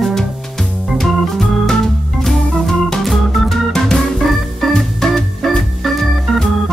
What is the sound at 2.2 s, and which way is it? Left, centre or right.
Organ, centre.